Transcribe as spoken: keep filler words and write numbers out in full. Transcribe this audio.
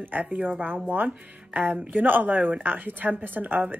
Whenever you're around one. Um, you're not alone. Actually, ten percent of